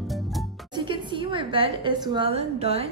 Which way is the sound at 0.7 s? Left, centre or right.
Centre.